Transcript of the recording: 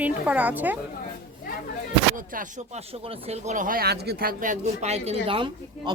Print করা আছে। এগুলো 400-500 করে সেল করা হয়, আজকে থাকবে একদম পাইকারি দাম।